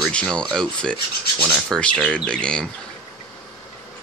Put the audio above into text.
Original outfit when I first started the game.